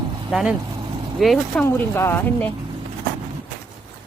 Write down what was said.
나는 왜 흙탕물인가 했네.